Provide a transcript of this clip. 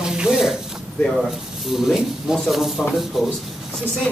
Where they are ruling, most of them from the post. It's the same.